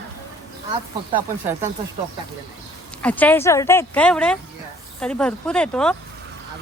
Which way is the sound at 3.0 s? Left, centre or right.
Centre.